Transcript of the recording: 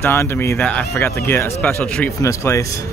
Dawned on me that I forgot to get a special treat from this place.